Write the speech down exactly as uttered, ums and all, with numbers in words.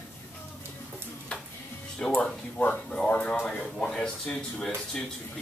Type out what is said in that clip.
Still working, keep working. But argon, I got one S two, two S two, two P.